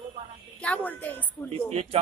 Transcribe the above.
क्या बोलते हैं स्कूल को? ये।